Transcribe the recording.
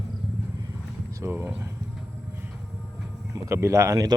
So magkabilaan ito.